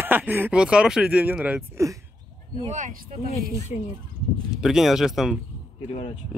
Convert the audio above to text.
Вот хорошая идея, мне нравится. Нет, Давай, что там есть? нет, Ничего нет. Прикинь, я сейчас там Переворачивай.